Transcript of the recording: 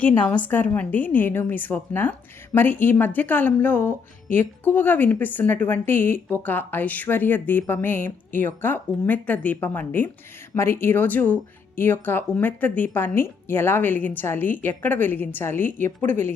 నమస్కారం అండి. నేను మీ స్వప్న. మరి ఈ మధ్య కాలంలో ఎక్కువగా వినిపిస్తున్నటువంటి ఒక ఐశ్వర్య దీపమే ఈ యొక్క ఉమ్మెత్త దీపం అండి. మరి ఈరోజు ఈ యొక్క ఉమ్మెత్త దీపాన్ని ఎలా వెలిగించాలి? ఎక్కడ వెలిగించాలి? ఎప్పుడు